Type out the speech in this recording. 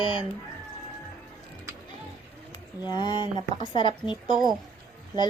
Yan, napakasarap nito.